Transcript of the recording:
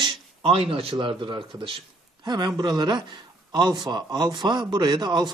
Aynı açılardır arkadaşım. Hemen buralara alfa, alfa, buraya da alfa.